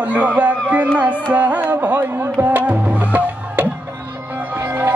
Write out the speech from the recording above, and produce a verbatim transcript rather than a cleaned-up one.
लुआ के नशा भइल बा।